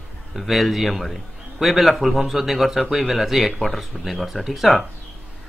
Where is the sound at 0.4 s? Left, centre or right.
Centre.